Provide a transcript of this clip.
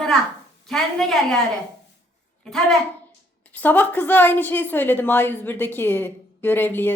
Kendine gel gari. Yeter be. Sabah kıza aynı şeyi söyledim A101'deki görevliye.